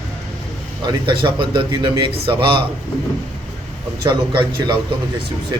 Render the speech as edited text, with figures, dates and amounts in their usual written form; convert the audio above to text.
आणि तशा पद्धतीनं मी एक सभा आमच्या लोकांची लावतो, म्हणजे शिवसेना.